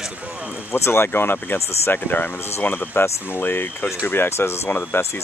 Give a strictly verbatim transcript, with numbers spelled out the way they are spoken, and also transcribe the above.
What's it like going up against the secondary? I mean, this is one of the best in the league. Coach Kubiak says it's one of the best he's